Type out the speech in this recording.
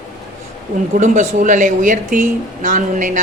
உன் குடும்ப சூழலை உயர்த்தி நான் உன்னை.